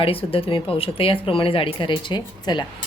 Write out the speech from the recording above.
जाडीसुद्धा तुम्ही पाहू शकता, याचप्रमाणे जाडी करायची. चला.